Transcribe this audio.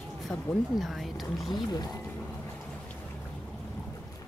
Verbundenheit und Liebe.